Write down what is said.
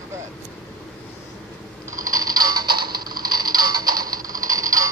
Bed.